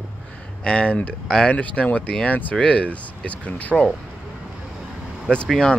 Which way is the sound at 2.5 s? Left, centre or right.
Centre.